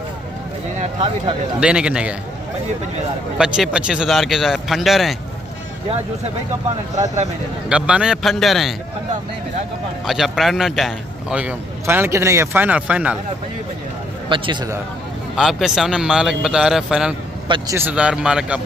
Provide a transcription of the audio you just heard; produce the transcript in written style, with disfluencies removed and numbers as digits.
देने कितने के? 25-25 हज़ार के फंडर हैं। गब्बन है या फंडर हैं? अच्छा, प्रेगनेंट है। और फाइनल कितने के? Final final 25,000। आपके सामने मालिक बता रहे हैं फाइनल 25,000 मालिक का।